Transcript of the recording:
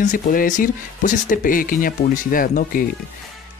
Se podría decir, pues esta pequeña publicidad, ¿no? Que